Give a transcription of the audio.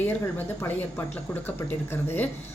பெயர்கள் வந்து பழைய ஏற்பாட்டில் கொடுக்கப்பட்டிருக்கிறது.